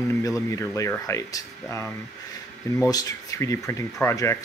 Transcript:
Millimeter layer height. In most 3D printing projects,